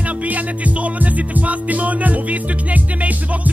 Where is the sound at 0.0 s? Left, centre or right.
Right.